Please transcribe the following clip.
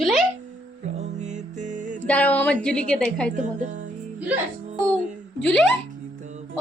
Julie, দাঁড়াও, আমার জুলিকে দেখাই তোমাদের। জুলি, ও জুলি।